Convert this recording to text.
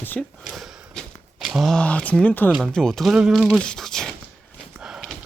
아, 중년타는 남중에 어떡하려고 이러는 거지 도대체.